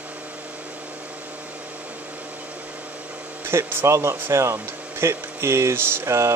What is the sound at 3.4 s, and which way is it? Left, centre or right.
Speech, right.